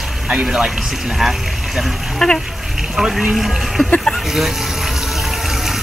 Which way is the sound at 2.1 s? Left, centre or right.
Centre.